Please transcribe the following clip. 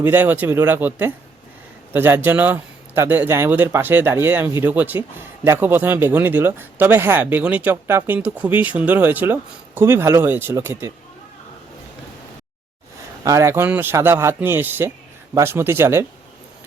অসুবিধাই হচ্ছে ভিডিওটা করতে, তো যার জন্য তাদের জামাইবাবুদের পাশে দাঁড়িয়ে আমি ভিডিও করছি। দেখো প্রথমে বেগুনি দিল, তবে হ্যাঁ বেগুনি চপটা কিন্তু খুবই সুন্দর হয়েছিল, খুবই ভালো হয়েছিল খেতে। আর এখন সাদা ভাত নিয়ে এসছে বাসমতি চালের।